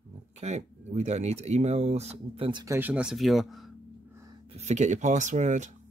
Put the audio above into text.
Okay, we don't need emails authentication. That's if you forget your password.